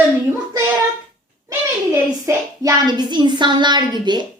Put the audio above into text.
Yumurtlayarak, memeliler ise yani biz insanlar gibi.